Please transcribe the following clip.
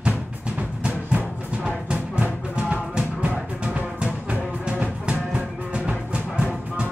De zon verschijnt op vijf bananen, kruiken naar rooibos thee, de treinen die rijdt op vijf.